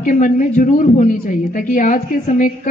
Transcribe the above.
के मन में जरूर होनी चाहिए, ताकि आज के समय।